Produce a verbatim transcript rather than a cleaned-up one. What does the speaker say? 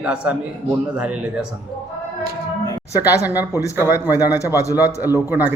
असं आम्ही बोलणं झालेलं आहे त्या संदर्भात. सर, काय सांगणार, पोलीस कवायत मैदानाच्या बाजूलाच लोक नागरिक.